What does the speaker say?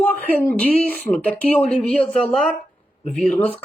Кохен дійсно такий олів'є салат, вірно.